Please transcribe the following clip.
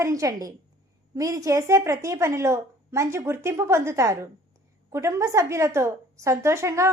మీరు చేసే ప్రతి పనిలో మంచి గుర్తింపు పొందుతారు. కుటుంబ సభ్యులతో సంతోషంగా.